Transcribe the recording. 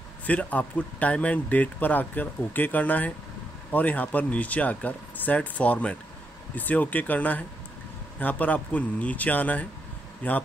फिर आपको time and date पर आकर ओके करना है और यहाँ पर नीचे आकर सेट फॉर्मेट इसे ओके करना है। यहाँ पर आपको नीचे आना है, यहाँ।